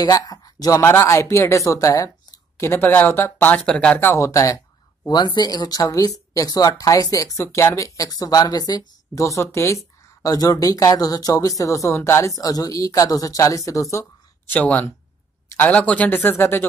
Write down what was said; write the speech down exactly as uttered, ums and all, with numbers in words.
जो हमारा IP address होता है कितने प्रकार का होता है? पांच प्रकार का होता है। वन से एक सौ छब्बीस, एक सौ अट्ठाईस से एक सौ इक्यानवे, एक सौ बानवे से दो सौ तेईस, और जो डी का है दो सौ चौबीस से दो सौ उनतालीस, और जो ई का दो सौ चालीस से दो सौ चौवन। अगला क्वेश्चन डिस्कस करते हैं जो।